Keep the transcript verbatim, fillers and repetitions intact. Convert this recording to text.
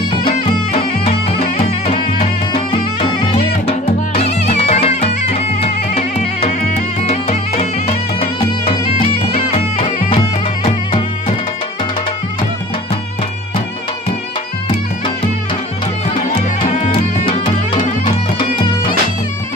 (no speech)